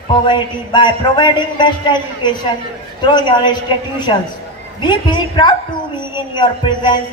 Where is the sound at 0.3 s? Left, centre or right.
Centre.